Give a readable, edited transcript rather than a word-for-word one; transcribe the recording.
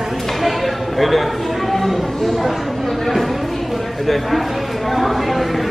Hey there. Hey there.